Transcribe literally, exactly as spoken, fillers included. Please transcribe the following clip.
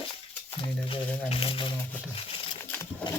ഇനി ഇതിനകത്ത് എവിടെയും കഞ്ഞിയുണ്ടോ നോക്കട്ടെ.